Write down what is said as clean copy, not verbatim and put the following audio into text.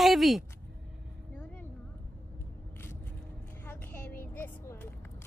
Heavy. No, they're not. How heavy this one?